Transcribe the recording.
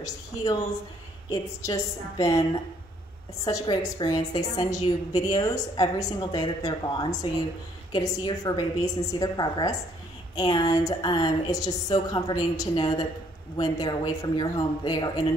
Heels. It's just been such a great experience. They send you videos every single day that they're gone, so you get to see your fur babies and see their progress. And it's just so comforting to know that when they're away from your home, they are in